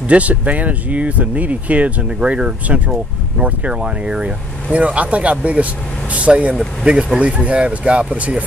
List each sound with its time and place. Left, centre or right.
0.1 s speech: right